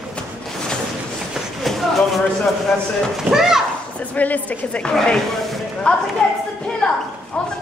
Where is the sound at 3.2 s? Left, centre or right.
Centre.